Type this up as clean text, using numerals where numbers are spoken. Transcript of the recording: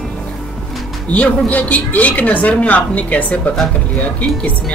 ये हो गया कि एक नजर में आपने कैसे पता कर लिया कि किसमें।